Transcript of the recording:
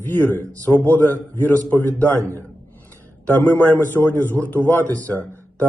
Віри, свобода віросповідання. Та ми маємо сьогодні згуртуватися та